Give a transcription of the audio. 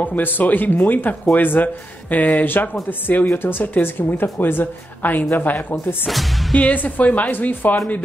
Começou e muita coisa já aconteceu e eu tenho certeza que muita coisa ainda vai acontecer. E esse foi mais um Informe.